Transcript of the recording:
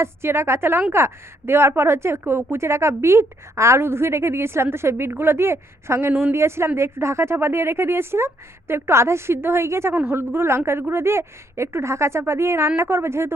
চেরা কাঁচা লঙ্কা দেওয়ার পর হচ্ছে কুচে রাখা বিট আর আলু ধুয়ে রেখে দিয়েছিলাম, তো সেই বিটগুলো দিয়ে সঙ্গে নুন দিয়েছিলাম, দিয়ে একটু ঢাকা চাপা দিয়ে রেখে দিয়েছিলাম। তো একটু আধা সিদ্ধ হয়ে গিয়েছে। এখন হলুদ গুঁড়ো লঙ্কার গুঁড়ো দিয়ে একটু ঢাকা চাপা দিয়ে রান্না করবো, যেহেতু।